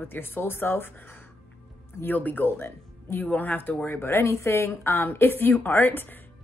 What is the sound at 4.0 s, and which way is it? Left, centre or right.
A woman's voice, left.